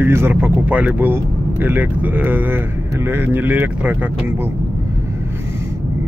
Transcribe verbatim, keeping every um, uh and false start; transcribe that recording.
Телевизор покупали, был электро, э, не электро, как он был.